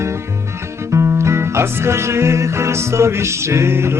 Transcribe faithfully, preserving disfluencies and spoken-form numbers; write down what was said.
А скажи Христові щиро.